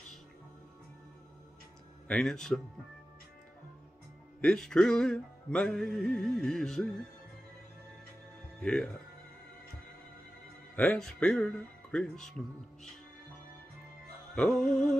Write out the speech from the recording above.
Ain't it so? It's truly amazing. Yeah. That spirit of Christmas. Oh.